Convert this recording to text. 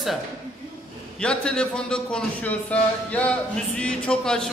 Ya telefonda konuşuyorsa ya müziği çok açmış.